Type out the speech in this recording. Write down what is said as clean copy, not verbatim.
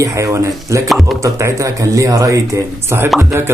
حيوانات، لكن القطة بتاعتها كان ليها رأي تاني. صاحبنا ده كان.